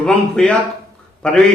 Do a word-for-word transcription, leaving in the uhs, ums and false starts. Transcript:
శుభం భూయాత్. పరమే.